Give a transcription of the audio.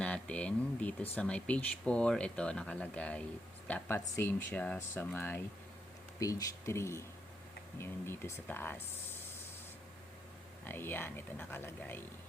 Natin dito sa may page 4, ito nakalagay. Dapat same siya sa may page 3. Yun dito sa taas. Ayan, ito nakalagay.